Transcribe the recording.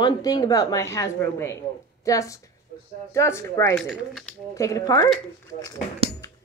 One thing about my Hasbro Bay. Dusk Rising. Take it apart.